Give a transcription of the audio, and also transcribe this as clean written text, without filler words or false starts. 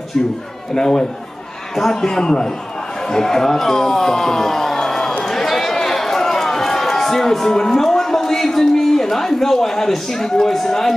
You. And I went, goddamn right. You're goddamn fucking right. Seriously, when no one believed in me, and I know I had a shitty voice, and I